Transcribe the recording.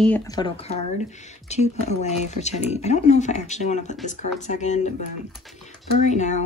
Photo card to put away for Teddy. I don't know if I actually want to put this card second, but for right now,